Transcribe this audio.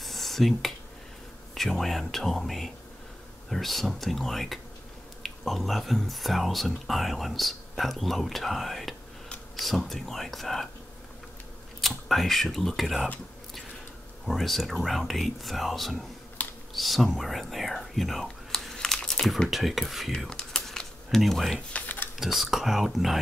Think Joanne told me there's something like 11,000 islands at low tide, something like that. I should look it up. Or is it around 8,000? Somewhere in there, you know, give or take a few. Anyway, this Cloud 9.